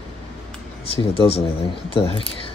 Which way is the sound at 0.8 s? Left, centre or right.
Left.